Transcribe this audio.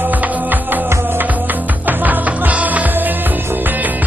My mind.